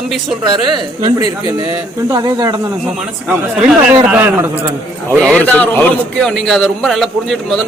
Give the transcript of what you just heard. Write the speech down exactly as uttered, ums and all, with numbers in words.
தம்பி சொல்றாரு எப்படி இருக்குன்னு. ரெண்டும் அதே இடம் தானே சார்? ரெண்டும் அதே இடம் தான் மேடம் சொல்றாங்க. அவர் அவர் அதேதான் ரொம்ப முக்கியம். நீங்க அதை ரொம்ப நல்லா புரிஞ்சுட்டு முதல்ல.